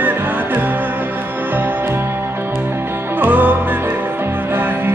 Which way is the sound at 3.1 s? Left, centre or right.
Right.